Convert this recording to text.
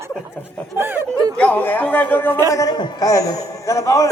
क्या हो गया? तू काय डोकं मला का रे? काय आलं? जरा बावळ.